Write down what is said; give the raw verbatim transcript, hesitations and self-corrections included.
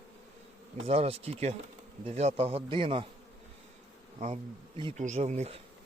І зараз тільки дев'ята година, а лід уже в них.